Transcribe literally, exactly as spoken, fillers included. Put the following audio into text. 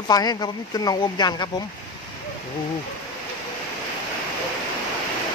ฟ้าแห้งครับผมจนน้องโอมยานครับผม โอ้